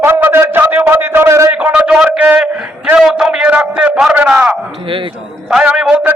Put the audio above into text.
বাংলাদেশ জাতীয়তাবাদী দলের এই গণজোয়ারকে কেউ দমিয়ে রাখতে পারবে না। তাই আমি বলতে